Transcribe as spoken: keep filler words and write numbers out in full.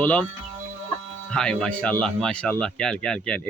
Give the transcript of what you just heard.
Oğlum. Hay maşallah maşallah, gel gel gel.